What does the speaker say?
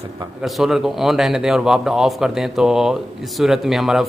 सकता। अगर सोलर को ऑन रहने दें और वापडा ऑफ कर दें तो इस सूरत में हमारा